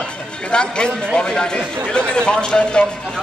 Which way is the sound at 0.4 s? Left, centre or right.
Centre.